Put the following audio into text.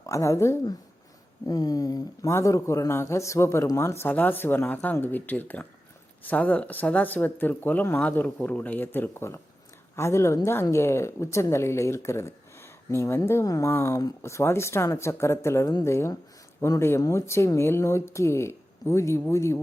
அதாவது மாதொருகுரனாக சிவபெருமான் சதாசிவனாக அங்கு விற்றிருக்கிறான். சதாசிவ திருக்கோலம் மாதொருகுருடைய திருக்கோலம். அதில் வந்து அங்கே உச்சந்தலையில் இருக்கிறது. நீ வந்து சுவாதிஷ்டான சக்கரத்திலிருந்து உன்னுடைய மூச்சை மேல் நோக்கி ஊதி ஊதி.